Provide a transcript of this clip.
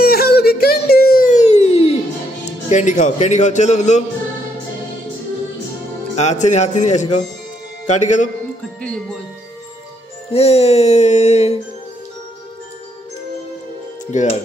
हाथ candy candy खाओ, candy खाओ, चलो लो। हाथ से नहीं, हाथ से नहीं, ऐसे खाओ, काटी करो। खट्टी है बहुत। ये।